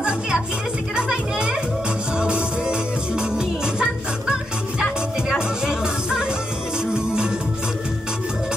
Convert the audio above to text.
動きアピールしてくださいね。2、3、トントン。じゃあ行ってみますね。トントン。